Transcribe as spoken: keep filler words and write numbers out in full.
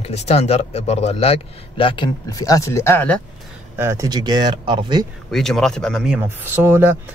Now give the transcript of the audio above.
ال standard برضه علاق، لكن الفئات اللي أعلى آه، تجي جير أرضي ويجي مراتب امامية مفصوله.